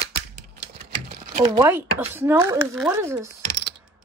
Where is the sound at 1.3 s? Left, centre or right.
Centre.